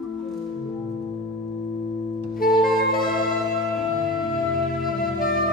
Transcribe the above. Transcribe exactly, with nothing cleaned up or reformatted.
(no speech)